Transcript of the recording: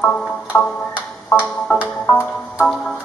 (no speech)